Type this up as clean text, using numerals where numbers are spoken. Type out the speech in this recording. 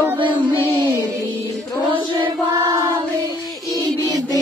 Ви в мирі проживали і біди.